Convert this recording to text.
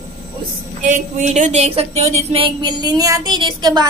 उस एक वीडियो देख सकते हो जिसमें एक बिल्ली नहीं आती जिसके बाद।